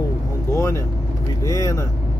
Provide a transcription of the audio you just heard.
Rondônia, Vilhena.